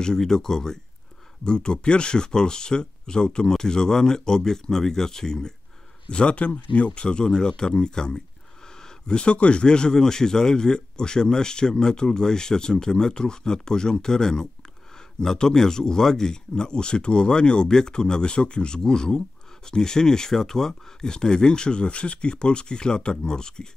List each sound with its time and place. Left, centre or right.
0.0 s speech: centre
6.0 s speech: left